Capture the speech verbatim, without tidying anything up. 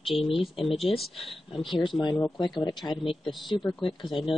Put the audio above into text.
Jamie's images. Um, here's mine real quick. I'm gonna try to make this super quick because I know